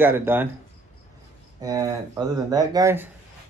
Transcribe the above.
Got it done. And other than that, guys,